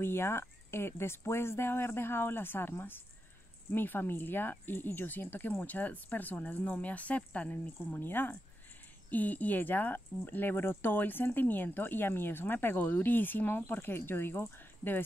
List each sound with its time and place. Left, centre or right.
0.0 s speech: left